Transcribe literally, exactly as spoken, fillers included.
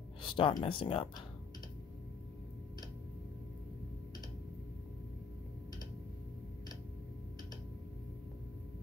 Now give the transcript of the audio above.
Stop messing up.